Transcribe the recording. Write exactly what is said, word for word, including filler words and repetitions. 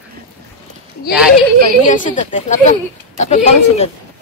야, 야, 시다 돼. 라빠 라빠 방시다.